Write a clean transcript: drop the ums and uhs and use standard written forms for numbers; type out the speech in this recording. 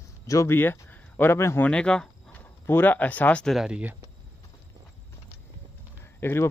जो भी है, और अपने होने का पूरा एहसास दिला रही है। एक।